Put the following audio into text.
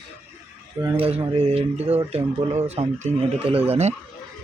చూడండి గైస్, మరి ఏంటిదో టెంపుల్ సంథింగ్ ఏంటో తెలియదు కానీ.